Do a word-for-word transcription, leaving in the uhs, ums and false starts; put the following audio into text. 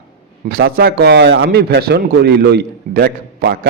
চাচা কয়, আমি ফ্যাশন করি লই, দেখ পাকা।